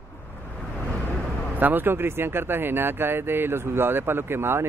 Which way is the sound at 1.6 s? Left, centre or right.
Right.